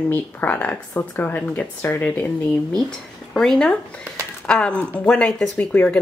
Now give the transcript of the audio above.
Meat products. Let's go ahead and get started in the meat arena. One night this week we are going